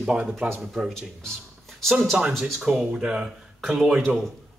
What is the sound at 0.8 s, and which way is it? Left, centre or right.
Speech, centre.